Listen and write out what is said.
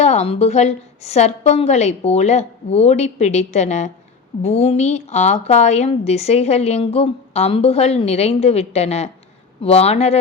அம்புகள் சர்ப்பங்களைப் போல ஓடிப் பிடித்தன. பூமி, ஆகாயம், திசைகள் எங்கும் அம்புகள் நிறைந்து விட்டன. வானர.